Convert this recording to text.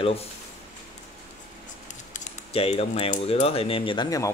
Luôn. Chì lông mèo rồi kiểu đó thì anh em về đánh cái một.